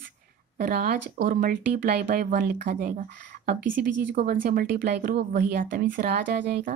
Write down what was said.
राज और multiply by 1 लिखा जाएगा। अब किसी भी चीज़ को 1 से मल्टीप्लाई करो वो वही आता है, मीन्स राज आ जाएगा।